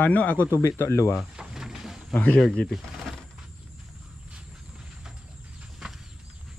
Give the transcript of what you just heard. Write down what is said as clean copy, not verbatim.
Anu aku tubik tok luar. Okey, gitu.